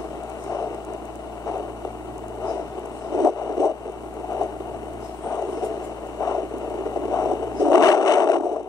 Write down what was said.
(no speech)